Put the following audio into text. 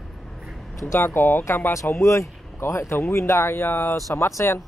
Chúng ta có cam 360, có hệ thống Hyundai SmartSense.